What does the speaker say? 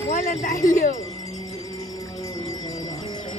मैले दाइले।